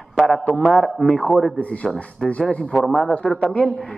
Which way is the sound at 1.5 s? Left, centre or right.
Left.